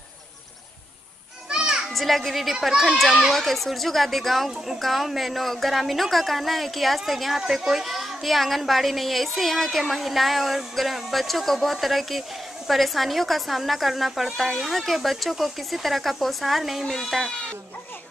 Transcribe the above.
जिला गिरिडीह प्रखंड जमुआ के सुरजूगादी गांव में ग्रामीणों का कहना है कि आज तक यहां पे कोई ये आंगनबाड़ी नहीं है। इससे यहां के महिलाएं और बच्चों को बहुत तरह की परेशानियों का सामना करना पड़ता है। यहाँ के बच्चों को किसी तरह का पोषाहार नहीं मिलता है।